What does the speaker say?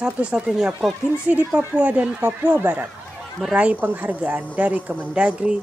Satu-satunya provinsi di Papua dan Papua Barat meraih penghargaan dari Kemendagri.